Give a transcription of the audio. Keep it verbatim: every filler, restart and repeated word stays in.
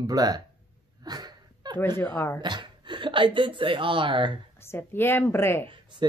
Where's your R? I did say R. Setyembre.